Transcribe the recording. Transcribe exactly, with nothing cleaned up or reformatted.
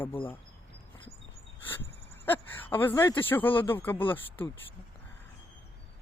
Була. А ви знаєте, що голодовка була штучна?